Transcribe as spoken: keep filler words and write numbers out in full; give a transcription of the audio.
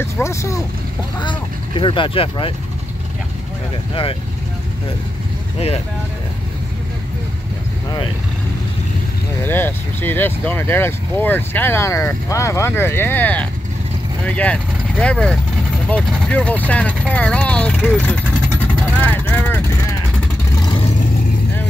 It's Russell. Wow. You heard about Jeff, right? Yeah. Okay. All right. Yeah. Look at that. Yeah. Yeah. All right. Look at this. You see this? Donor Derelicts Ford Skyliner five hundred. Yeah. And we got Trevor, the most beautiful sounding car in all the cruises. All right, Trevor. Yeah. And